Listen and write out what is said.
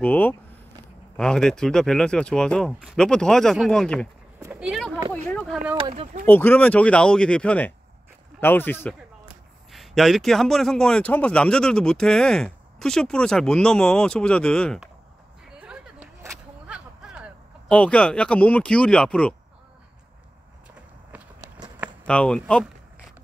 아, 근데 둘 다 밸런스가 좋아서 몇 번 더 하자, 성공한 김에. 일로 가고 일로 가면 완전 편. 어, 그러면 저기 나오기 되게 편해. 나올 수 있어. 야, 이렇게 한 번에 성공하는 처음 봤어. 남자들도 못해. 푸시업으로 잘 못 넘어, 초보자들. 내려올 때 너무 경사가 가팔라요. 어, 그러니까 약간 몸을 기울여 앞으로. Down, up.